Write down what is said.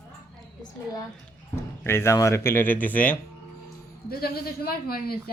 বিসমিল্লাহ। এই যে আমার প্লেটে দিছে। দুজন কিন্তু সমান সমান নিচ্ছে।